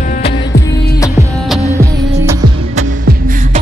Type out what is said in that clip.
Deeper lately.